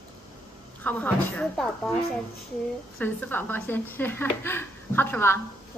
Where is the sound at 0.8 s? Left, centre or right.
Centre.